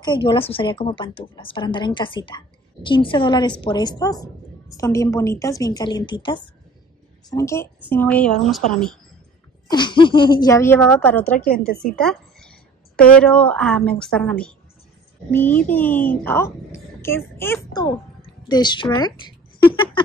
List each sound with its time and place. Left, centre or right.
0.0 s a woman's voice: centre
9.7 s a woman's voice: centre